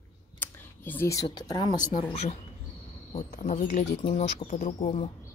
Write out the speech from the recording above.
И здесь вот рама снаружи. Вот она выглядит немножко по-другому.